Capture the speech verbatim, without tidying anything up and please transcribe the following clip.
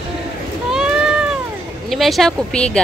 Ah, nimesha kupiga.